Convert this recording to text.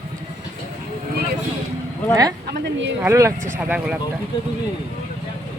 হ্যাঁ, ভালো লাগছে সাদা গোলাপটা।